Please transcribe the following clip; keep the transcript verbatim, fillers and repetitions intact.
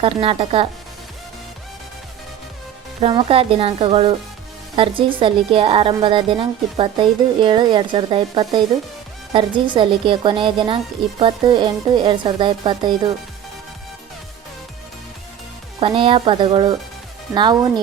ಕರ್ನಾಟಕ. ಪ್ರಮುಖ ದಿನಾಂಕಗಳು: ಅರ್ಜಿ ಸಲ್ಲಿಕೆ ಆರಂಭದ ದಿನಾಂಕ ಇಪ್ಪತ್ತೈದು ಏಳು ಎರಡು ಸಾವಿರದ ಇಪ್ಪತ್ತೈದು. ಅರ್ಜಿ ಸಲ್ಲಿಕೆ ಕೊನೆಯ ದಿನಾಂಕ ಇಪ್ಪತ್ತು ಎಂಟು ಎರಡು ಸಾವಿರದ ಇಪ್ಪತ್ತೈದು. ಕೊನೆಯ ಪದಗಳು: ನಾವು.